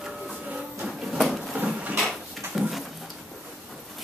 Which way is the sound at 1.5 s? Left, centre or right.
Right.